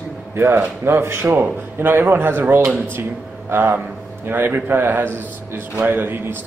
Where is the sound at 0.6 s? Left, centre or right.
Right.